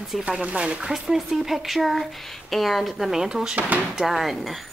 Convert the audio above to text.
See if I can find a Christmassy picture, and the mantle should be done.